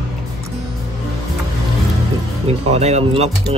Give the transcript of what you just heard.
Mình thò tay vào mình móc.